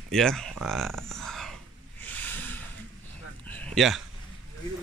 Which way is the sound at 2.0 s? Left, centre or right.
Centre.